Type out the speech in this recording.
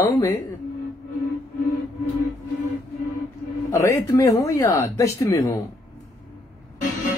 में, रेत में हो या दश्त में हो।